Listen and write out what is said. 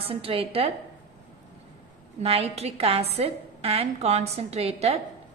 Concentrated nitric acid and concentrated